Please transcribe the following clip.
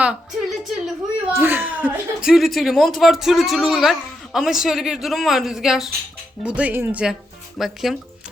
Türlü türlü huyu var. Tüylü tüylü montu var, tüylü tüylü huyu var. Ama şöyle bir durum var Rüzgar. Bu da ince. Bakayım.